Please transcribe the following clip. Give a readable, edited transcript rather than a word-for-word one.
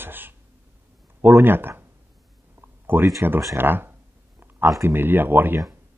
Όλο νιάτα. Κορίτσια δροσερά, αλτιμελή αγόρια.